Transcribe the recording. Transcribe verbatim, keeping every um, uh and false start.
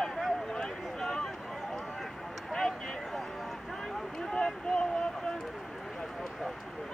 Take it. Move up ball offense.